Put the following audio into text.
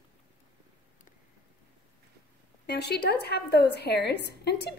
Now she does have those hairs, and to